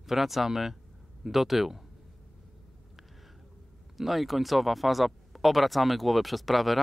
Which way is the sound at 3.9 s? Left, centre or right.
Centre.